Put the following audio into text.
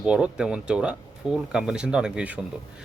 বড় তেমন চওড়া, ফুল কম্বিনেশনটা অনেক বেশি সুন্দর।